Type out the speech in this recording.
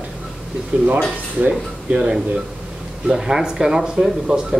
It will not sway here and there. The hands cannot sway because